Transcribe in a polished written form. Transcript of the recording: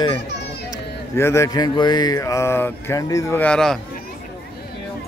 ये देखें कोई कैंडीज वगैरह।